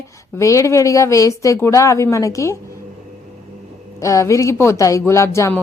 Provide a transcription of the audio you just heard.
వేడివేడిగా వేస్తే కూడా అవి మనకి విరిగిపోతాయి గులాబ్ జామున్.